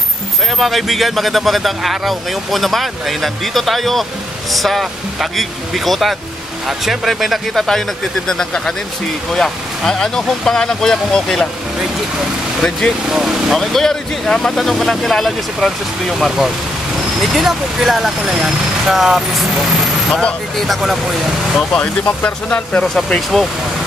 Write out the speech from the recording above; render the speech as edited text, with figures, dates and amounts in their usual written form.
So yan mga kaibigan, magandang magandang araw. Ngayon po naman ay nandito tayo sa Taguig, Bicutan. At syempre may nakita tayo nagtitinda ng kakanin si Kuya. Ano hong pangalan, Kuya, kung okay lang? Reggie po. Reggie? Okay, Kuya Reggie, matanong ko lang, kilala niyo si Francis Leo Marcos? Medyo na po kilala ko na yan sa Facebook. Opo. Nakikita ko na po yan. Opo, hindi man personal pero sa Facebook.